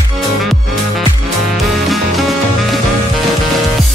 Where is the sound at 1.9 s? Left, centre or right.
Centre.